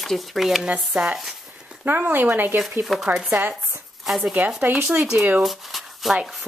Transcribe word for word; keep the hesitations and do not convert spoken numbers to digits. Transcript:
Do three in this set. Normally when I give people card sets as a gift, I usually do like